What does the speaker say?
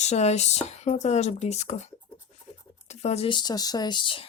6, no też blisko. 26.